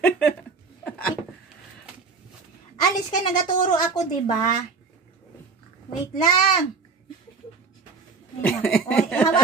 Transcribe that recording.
Alis ka, nagaturo ako, di ba? Wait lang. Ay, naku. O,